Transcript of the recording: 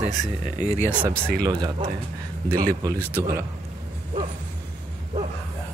ऐसे एरिया सब सील हो जाते हैं दिल्ली पुलिस द्वारा।